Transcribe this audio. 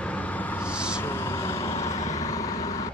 Sí.